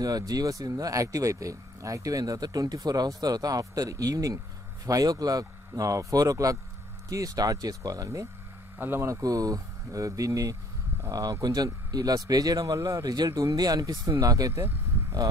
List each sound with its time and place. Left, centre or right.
0.3 s speech: right
8.7 s speech: right
14.5 s vehicle: right